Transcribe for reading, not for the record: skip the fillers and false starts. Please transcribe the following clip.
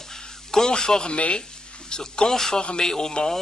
Conformer, se conformer au monde.